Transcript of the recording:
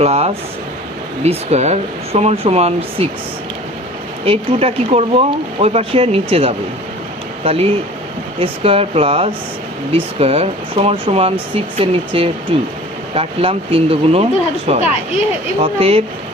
Plus B square সমান সমান 6। এই টুটা কি করব? ওই পাশে নিচে যাবে। তাহলে square plus B square সমান সমান সিক্সের নিচে টু, কাটলাম, তিন দুগুণ ছয়। অতএব।